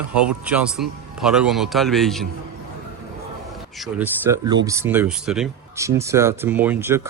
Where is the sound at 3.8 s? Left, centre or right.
Centre.